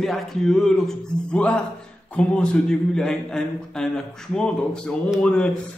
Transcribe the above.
Miraculeux lorsque vous voir comment se déroule un accouchement. Donc on